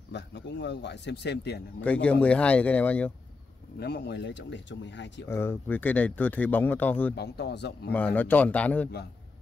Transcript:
Vâng, nó cũng gọi xem tiền. Cây kia 12, cây này bao nhiêu? Nếu mọi người lấy cháu để cho 12 triệu. Vì cây này tôi thấy bóng nó to hơn. Bóng to rộng mà nó tròn tán hơn. Vâng.